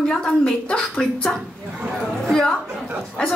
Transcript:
Gelernt, einen Meter Spritzer. Ja, also.